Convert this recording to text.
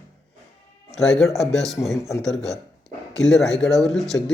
रायगड अभ्यास मोहीम अंतर्गत किल्ले रायगडावरील.